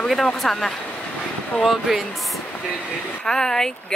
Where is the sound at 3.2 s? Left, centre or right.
Centre.